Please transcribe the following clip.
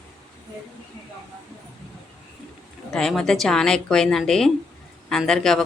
Time అయితే చాలా ఎక్కువైందండి. అందరికీ.